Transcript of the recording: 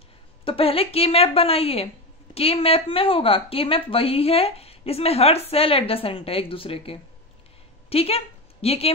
तो पहले के मैप बनाइए, के मैप में होगा, के मैप वही है जिसमें हर सेल एडजेसेंट है एक दूसरे के, ठीक है। ये के।